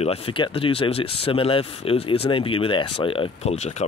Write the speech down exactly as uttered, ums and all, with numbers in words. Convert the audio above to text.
I forget the dude's name. Was it Semelev? It was, it was a name beginning with S. I, I apologise, I can't